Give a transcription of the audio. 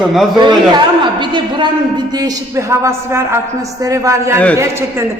Nasıl Öyle olacak? ama bir de buranın bir değişik bir havası var, atmosferi var. Yani Evet. gerçekten de.